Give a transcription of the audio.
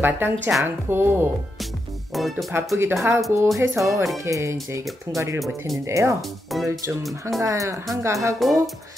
마땅치 않고 또 바쁘기도 하고 해서 이렇게 이제 이게 분갈이를 못했는데요. 오늘 좀 한가하고.